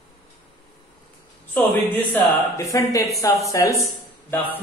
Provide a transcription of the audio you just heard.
So with this different types of cells, the